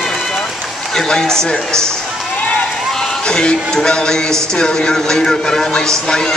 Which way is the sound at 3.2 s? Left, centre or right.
Left.